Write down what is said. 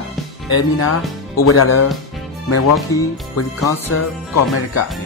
အဲမီနာ အိၣ်ဝဲဒၣ်လၢ Milwaukee, Wisconsin ကီၢ်အမဲရကၤန့ၣ်